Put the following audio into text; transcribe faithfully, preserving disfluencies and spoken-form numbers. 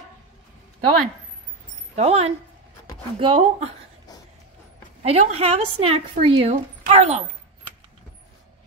Go on. Go on. Go on. I don't have a snack for you. Arlo.